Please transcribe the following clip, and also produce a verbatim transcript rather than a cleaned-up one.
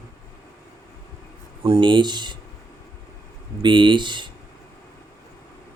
উনিশ, বিশ।